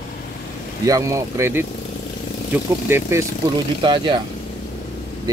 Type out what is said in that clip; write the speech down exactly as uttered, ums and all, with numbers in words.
Yang mau kredit cukup D P sepuluh juta aja.